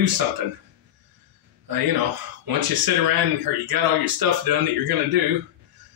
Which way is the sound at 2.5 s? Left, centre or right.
Right.